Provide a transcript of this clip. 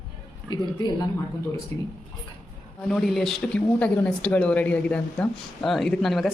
ಇದೇ ರೀತಿ ಎಲ್ಲಾನು ಮಾಡ್ಕೊಂಡು ತೋರಿಸ್ತೀನಿ. ನೋಡಿ, ಇಲ್ಲಿ ಎಷ್ಟು ಕ್ಯೂಟಾಗಿರೋ ನೆಸ್ಟ್ಗಳು ರೆಡಿಯಾಗಿದೆ ಅಂತ. ಇದಕ್ಕೆ ನಾನು ಇವಾಗ.